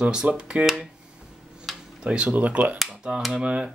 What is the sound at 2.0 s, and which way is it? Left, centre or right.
Speech, centre.